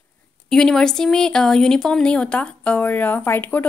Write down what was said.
University में uniform नहीं होता और वाइट कोट।